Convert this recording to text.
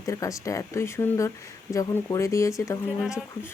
কাজটা এতই সুন্দর, যখন করে দিয়েছে তখন বলছে খুব।